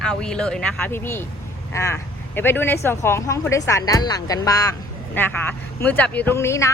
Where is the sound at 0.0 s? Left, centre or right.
Centre.